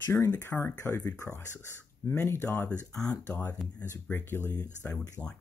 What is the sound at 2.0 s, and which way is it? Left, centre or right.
Speech, left.